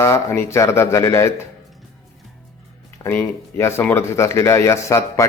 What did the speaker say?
आणि 4 दात झालेले आहेत. आणि या समोर दिसत असलेल्या या 7 पाट.